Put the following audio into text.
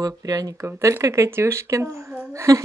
Пряников, только Катюшкин.